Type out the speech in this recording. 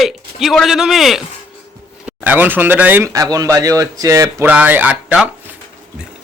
কি করেছো তুমি? এখন সন্ধ্যা টাইম, এখন বাজে হচ্ছে প্রায় 8টা।